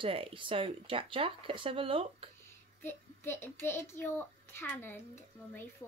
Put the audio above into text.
So, Jack Jack, let's have a look. Did your cannon, Mummy, for